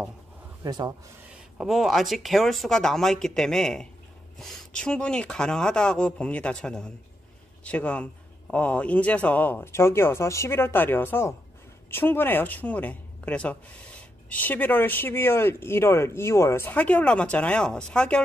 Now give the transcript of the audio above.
그래서 뭐 아직 개월수가 남아있기 때문에 충분히 가능하다고 봅니다. 저는 지금 인제서 저기여서 11월 달이어서 충분해요. 충분해. 그래서 11월, 12월, 1월, 2월 4개월 남았잖아요. 4개월.